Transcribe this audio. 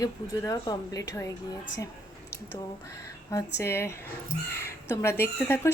পুজো দেওয়া কমপ্লিট হয়ে গিয়েছে। তো হচ্ছে তোমরা দেখতে থাকো।